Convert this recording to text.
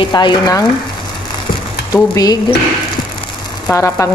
Tayo ng tubig para pang